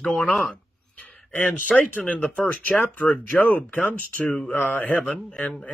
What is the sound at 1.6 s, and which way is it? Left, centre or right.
Speech, left.